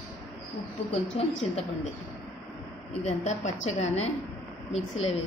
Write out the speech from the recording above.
ఉప్పు కొంచెం, చింతపండు. ఇదంతా పచ్చగానే మిక్సీలో.